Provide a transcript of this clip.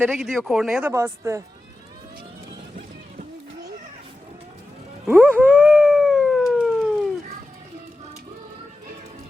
Nereye gidiyor? Kornaya da bastı. Woohoo!